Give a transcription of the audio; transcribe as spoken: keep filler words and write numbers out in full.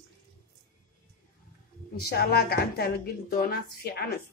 Insha Allah gacantaa la geli doonaa si fiican.